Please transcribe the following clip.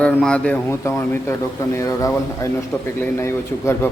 મહાદેવ, હું તમારો મિત્ર ડૉક્ટર નીરવ રાવલ. આજનો ટોપિક લઈને આવ્યો છું ગર્ભ.